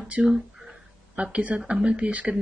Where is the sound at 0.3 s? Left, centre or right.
Centre.